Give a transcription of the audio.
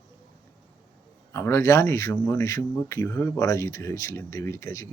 আমরা জানি শুম্ভ নিশুম্ভ কিভাবে পরাজিত হয়েছিলেন দেবীর কাছে।